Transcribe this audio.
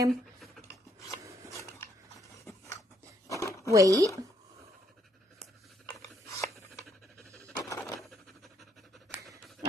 Wait.